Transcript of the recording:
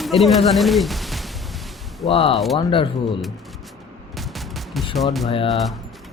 Enemy Hasan, enemy. Wow, wonderful, কি shot ভাইয়া।